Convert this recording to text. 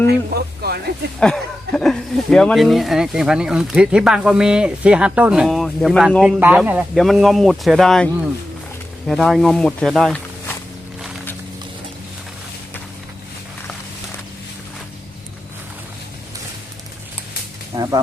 เดี๋ยวมัน กิ่งพันธุ์นี้ที่บ้านก็มีสี่ห้าต้นน่ะ อ๋อเดี๋ยวมันงอม ที่บ้านติดบ้านนี่แหละ เดี๋ยวมันงอมหมดเสียดาย อืม เสียดายงอมหมดเสียดาย ประ